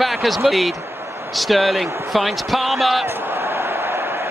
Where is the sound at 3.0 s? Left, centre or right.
Right.